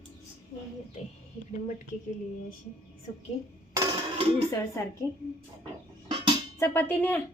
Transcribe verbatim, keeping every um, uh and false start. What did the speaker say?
येते. इकडे मटकी केली आहे अशी सुकी उसळसारखी. चपाती न्या.